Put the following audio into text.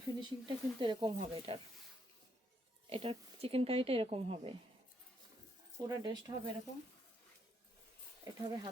ফিনিশিংটা কিন্তু এরকম হবে। এটার চিকেন কারিটা এরকম হবে, পুরো ড্রেসটা হবে এরকম। এটা হবে।